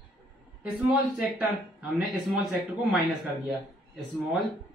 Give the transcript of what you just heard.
Small sector, हमने small sector को minus कर दिया, स्मॉल।